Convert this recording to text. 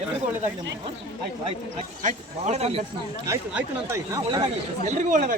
ಎಲ್ರಿಗೂ ಒಳ್ಳೇದಾಗ್ಲಿ ಅಮ್ಮ. ಆಯ್ತು ಆಯ್ತು ಆಯ್ತು ಆಯ್ತು, ಒಳ್ಳೇದಾಗ್ಲಿ. ಆಯ್ತು ಆಯ್ತು ನನ್ನ ತಾಯಿ. ಒಳ್ಳೇದಾಗ್ಲಿ, ಎಲ್ರಿಗೂ ಒಳ್ಳೇದಾಗ್ಲಿ.